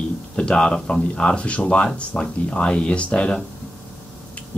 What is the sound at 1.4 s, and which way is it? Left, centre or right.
Speech, left.